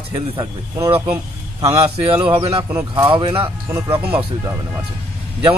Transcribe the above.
Healthy থাকবে, কোনো রকম ফাঙ্গাসিয়ালও হবে না, কোনো ঘা হবে না, কোনো রকম অসুবিধা হবে না মাছের। যেমন।